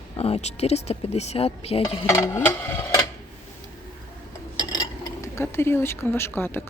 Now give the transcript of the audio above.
455 гривень. Така тарілочка важка така.